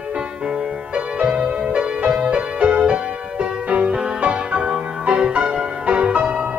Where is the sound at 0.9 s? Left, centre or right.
Right.